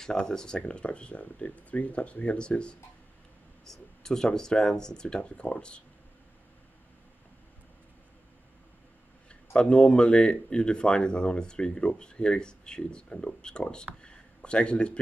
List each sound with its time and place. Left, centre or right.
0.0 s speech: centre
3.6 s speech: centre
9.3 s speech: left
14.0 s a sound: centre